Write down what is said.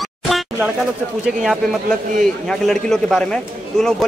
लड़का लोग से पूछे कि यहाँ पे मतलब कि यहाँ के लड़की लोग के बारे में, तो उन लोग।